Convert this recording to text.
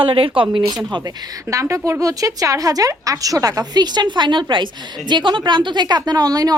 কালারের কম্বিনেশন হবে। দামটা পড়বে হচ্ছে 4800 টাকা, fixed and final price. যে কোনো প্রান্ত থেকে আপনারা অনলাইনে।